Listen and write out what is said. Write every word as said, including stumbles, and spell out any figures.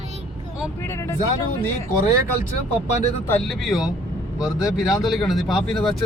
സാനു, നീ കൊറേ കളിച്ച് പപ്പാന്റെ തല്ല് പിയോ? വെറുതെ പിരാന്തളിക്കണം. നീ പാപ്പിനെ തച്ച്.